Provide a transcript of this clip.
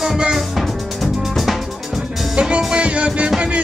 Kolomwe ya de mani.